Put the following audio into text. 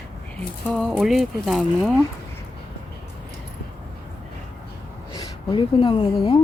그리고 올리브나무는 그냥.